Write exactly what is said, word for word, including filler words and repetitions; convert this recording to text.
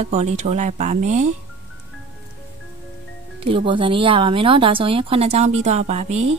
ကော်လေးထိုးလိုက်ပါမယ်။ဒီလိုပုံစံလေးရပါမယ်နော်။ဒါဆိုရင်ခုနှစ်ချောင်းပြီးသွားပါပြီ။